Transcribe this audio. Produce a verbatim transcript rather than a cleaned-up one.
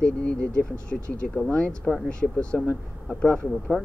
They need a different strategic alliance partnership with someone, a profitable partner.